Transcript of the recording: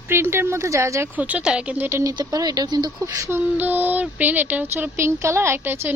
প্রিন্টের মধ্যে যারা যারা খুঁজছো তারা কিন্তু এটা নিতে পারো। এটাও কিন্তু খুব সুন্দর প্রিন্ট। এটা হচ্ছে পিঙ্ক কালার, একটা হচ্ছে।